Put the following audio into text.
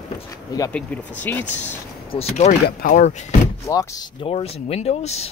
You got big, beautiful seats. Close the door. You got power locks, doors, and windows.